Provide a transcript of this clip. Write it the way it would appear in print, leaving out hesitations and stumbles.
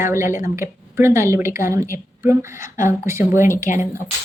ഉണ്ടാവില്ലല്ലേ. നമുക്ക് എപ്പോഴും തല്ല് പിടിക്കാനും എപ്പോഴും കുശുമ്പ് കാണിക്കാനും.